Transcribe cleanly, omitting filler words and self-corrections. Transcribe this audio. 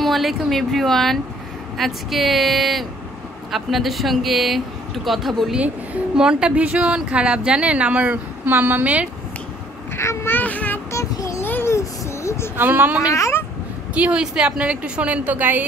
আসসালামু আলাইকুম এভরিওয়ান। আজকে আপনাদের সঙ্গে একটু কথা বলি। মনটা ভীষণ খারাপ জানেন, আমার মামামের আমার হাতে ফেলে দিছি। আমার মামামের কি হয়েছে আপনারা একটু শোনেন তো গাইস।